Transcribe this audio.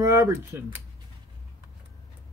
Robertson.